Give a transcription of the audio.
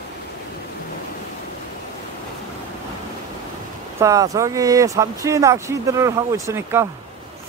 자, 저기 삼치 낚시들을 하고 있으니까.